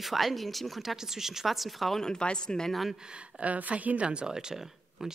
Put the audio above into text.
Vor allem die intimen Kontakte zwischen schwarzen Frauen und weißen Männern verhindern sollte. Und